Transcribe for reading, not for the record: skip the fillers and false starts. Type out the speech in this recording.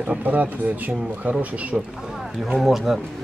Апарат чим хороший, що його можна.